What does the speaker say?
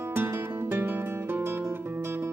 (no speech)